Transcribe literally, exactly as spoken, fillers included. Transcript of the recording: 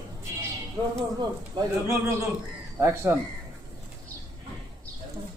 Roll roll roll. Roll roll roll. Action.